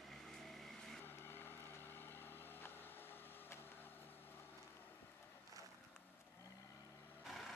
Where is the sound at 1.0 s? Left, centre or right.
Left.